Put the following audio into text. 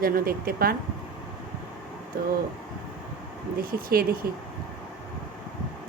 যেন দেখতে পান। তো দেখি, খেয়ে দেখি।